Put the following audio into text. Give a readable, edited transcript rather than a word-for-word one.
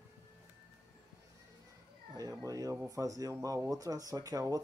Aí amanhã eu vou fazer uma outra, só que a outra.